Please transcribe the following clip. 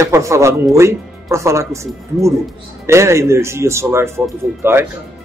É para falar um oi, para falar que o futuro é a energia solar fotovoltaica.